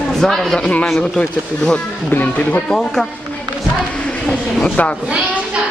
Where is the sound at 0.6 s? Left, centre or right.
Left.